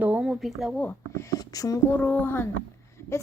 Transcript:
너무 비싸고 중고로 한.